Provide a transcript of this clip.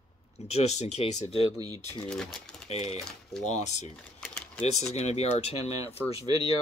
just in case it did lead to a lawsuit. This is going to be our 10-minute first video.